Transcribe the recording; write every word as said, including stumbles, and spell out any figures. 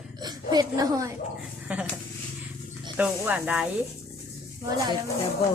เป็ดน้อย ตัวอ้วนใด บ่แล้วมัน แต่บ่